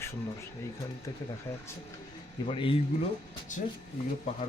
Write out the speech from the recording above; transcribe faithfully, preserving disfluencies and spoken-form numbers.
সুন্দর, এইখান থেকে দেখা যাচ্ছে। এবার এইগুলো হচ্ছে, এইগুলো পাহাড়।